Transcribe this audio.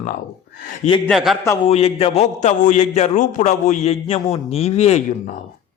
యజ్ఞకర్తవు, యజ్ఞభోక్తవు, యజ్ఞరూపుడవు, యజ్ఞము నీవే అయ్యున్నావు.